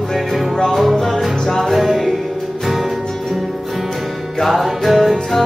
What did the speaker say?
ให้เรามั่นใจ การเดินทาง